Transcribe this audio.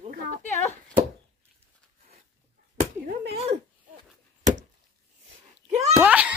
Quá.